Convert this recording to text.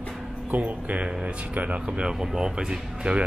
公屋嘅設計啦，咁有個網，費事有人。